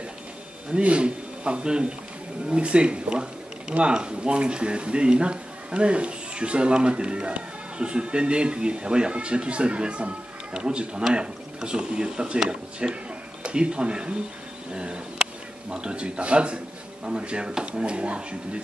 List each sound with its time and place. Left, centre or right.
0.7 s speech: right
14.7 s a sound: right
15.7 s speech: right